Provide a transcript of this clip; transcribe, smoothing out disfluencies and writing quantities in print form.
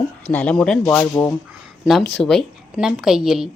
நலமுடன் வாழ்வோம். நம் சுவை நம் கையில்.